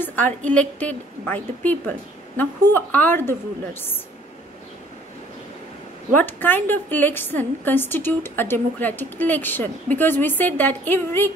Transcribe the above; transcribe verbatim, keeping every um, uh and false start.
Are elected by the people. Now, who are the rulers? What kind of election constitute a democratic election? Because we said that every